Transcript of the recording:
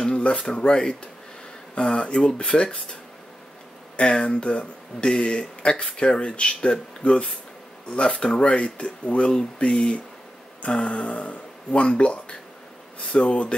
Left and right, it will be fixed, and the X carriage that goes left and right will be one block, so the